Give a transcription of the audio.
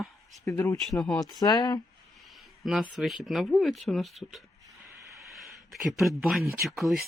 З підручного це у нас вихід на вулицю. У нас тут такий предбанничок колись.